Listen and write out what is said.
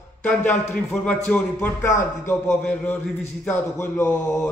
Tante altre informazioni importanti dopo aver rivisitato quello.